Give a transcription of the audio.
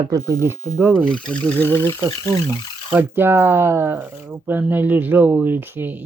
50 доларів — це дуже велика сума. Хоча, проаналізовуючи.